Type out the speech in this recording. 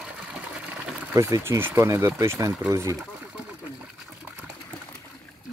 Peste 5 tone de pește într-o zi.